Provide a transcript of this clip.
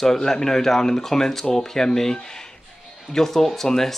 So let me know down in the comments or PM me your thoughts on this.